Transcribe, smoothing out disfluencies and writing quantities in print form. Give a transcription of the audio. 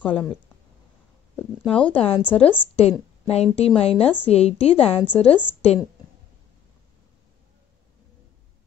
Column. Now the answer is 10. 90 minus 80, the answer is 10.